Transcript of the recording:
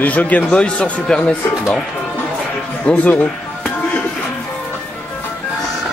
Les jeux Game Boy sur Super NES. Non. 11 €.